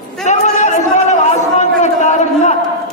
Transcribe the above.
تٔمۍ ووٚن، یار، أسۍ والو آسمان پٮ۪ٹھ تارک، نہ۔